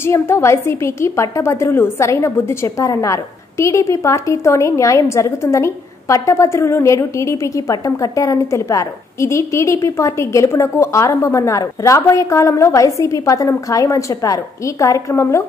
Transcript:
విజయంతో వైసీపీకి పట్టభద్రులు సరైన బుద్ధి చెప్పారన్నారు. టీడీపీ పార్టీతోనే న్యాయం జరుగుతుందని పట్టభద్రులు నేడు టీడీపీకి పట్టం కట్టారని తెలిపారు. ఇది టీడీపీ పార్టీ గెలుపునకు ఆరంభమన్నారు. రాబోయే కాలంలో వైసీపీ పతనం ఖాయమని చెప్పారు. ఈ కార్యక్రమంలో